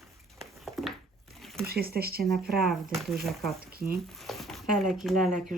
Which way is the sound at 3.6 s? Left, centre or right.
Right.